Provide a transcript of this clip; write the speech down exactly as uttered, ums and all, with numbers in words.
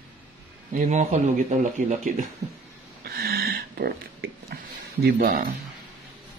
Ayun mga kalugit, ang laki-laki. Perfect. Diba?